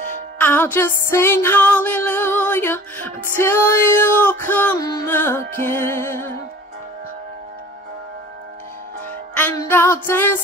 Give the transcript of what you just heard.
I'll just sing hallelujah until you come again. And I'll dance.